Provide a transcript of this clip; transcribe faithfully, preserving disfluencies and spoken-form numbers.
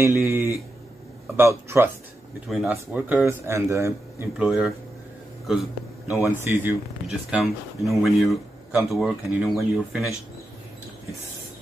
Mainly about trust between us workers and the employer, because no one sees you, you just come, you know when you come to work and you know when you're finished. It's